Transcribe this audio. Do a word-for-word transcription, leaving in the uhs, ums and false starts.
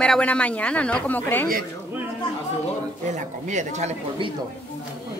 Era buena mañana, ¿no? ¿Cómo creen? En la comida, de echarle polvito.